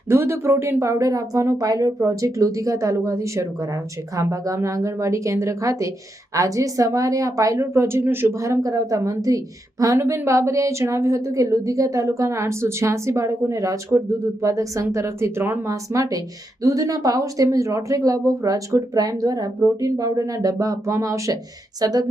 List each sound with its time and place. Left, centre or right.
0.1 s a woman's voice: right
15.6 s a woman's voice: right